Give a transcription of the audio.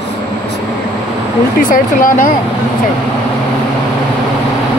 उल्टी साइड चला ना, साइड।